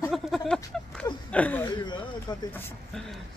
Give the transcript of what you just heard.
कतै।